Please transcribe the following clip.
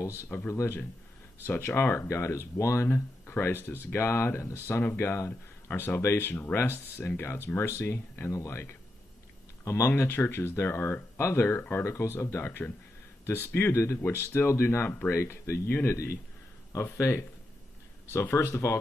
Of religion. Such are: God is one, Christ is God and the Son of God, our salvation rests in God's mercy, and the like. Among the churches there are other articles of doctrine disputed which still do not break the unity of faith. So first of all,